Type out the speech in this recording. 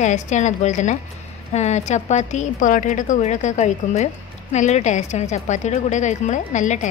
ടേസ്റ്റാണ്. അതുപോലെ തന്നെ ചപ്പാത്തി പൊറോട്ടയുടെ കൂടെയൊക്കെ കഴിക്കുമ്പോൾ നല്ലൊരു ടേസ്റ്റാണ്. ചപ്പാത്തിയുടെ കൂടെ കഴിക്കുമ്പോൾ നല്ല.